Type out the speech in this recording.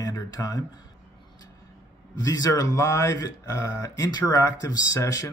Standard Time. These are live interactive sessions.